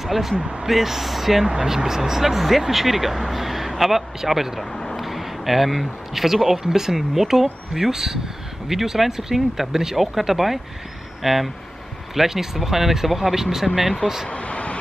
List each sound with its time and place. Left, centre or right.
0.0 s speech: centre
0.4 s speech: right
0.7 s speech: centre
1.4 s speech: right
14.3 s vehicle: left